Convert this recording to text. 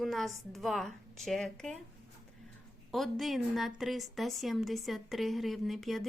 У нас два чеки. Один на 373 гривни.